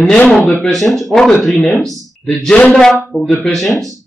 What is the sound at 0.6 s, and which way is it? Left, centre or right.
Speech, centre.